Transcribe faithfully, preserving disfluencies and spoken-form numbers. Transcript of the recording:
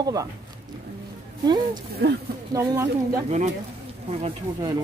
먹어봐. 음, 너무 맛있는데? 이거는 혈관 청소하는.